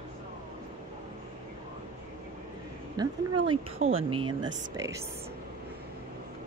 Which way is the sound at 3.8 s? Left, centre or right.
Right.